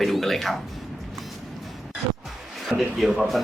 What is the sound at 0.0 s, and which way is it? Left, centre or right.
Music, centre.